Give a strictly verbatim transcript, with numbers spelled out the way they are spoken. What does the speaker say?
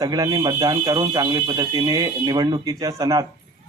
सगळ्यांनी मतदान करून चांगल्या पद्धतीने निवडणुकीच्या सणात.